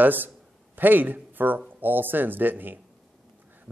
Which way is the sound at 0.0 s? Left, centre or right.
Right.